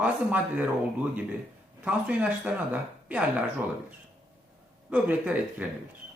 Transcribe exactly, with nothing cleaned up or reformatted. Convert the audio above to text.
Bazı maddelere olduğu gibi tansiyon ilaçlarına da bir alerji olabilir. Böbrekler etkilenebilir.